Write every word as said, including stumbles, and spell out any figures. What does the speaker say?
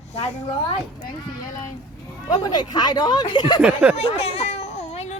จ่ายหนึ่งร้อย แบงค์สีอะไร ว่าไม่ได้ขายดอก ไม่เอาไม่รู้